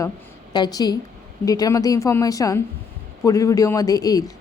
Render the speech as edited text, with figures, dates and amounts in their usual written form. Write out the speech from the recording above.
त्याची डिटेलमध्ये इन्फॉर्मेशन पुढील व्हिडिओमध्ये येईल.